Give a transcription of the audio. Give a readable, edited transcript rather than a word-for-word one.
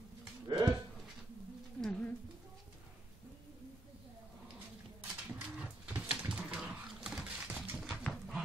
Wiesz? Mhm.